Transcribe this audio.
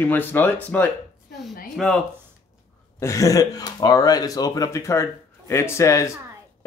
You want to smell it? Smell it. Smells nice. Smell. All right, let's open up the card. It says,